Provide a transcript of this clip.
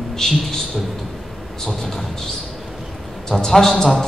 шийдэх ёстой гэдэг асуудлыг гаргаж ирсэн. За, цааш нь.